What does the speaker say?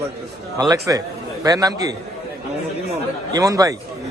ভালো লাগছে। ভাইয়ের নাম কি? ইমন ভাই।